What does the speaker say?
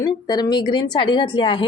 तर मी ग्रीन साडी घातली आहे.